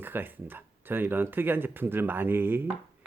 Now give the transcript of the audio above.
링크가 있습니다. 저는 이런 특이한 제품들 많이